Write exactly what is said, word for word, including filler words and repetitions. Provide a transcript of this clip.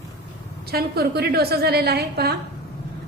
छान कुरकुरीत डोसा झालेला आहे पहा.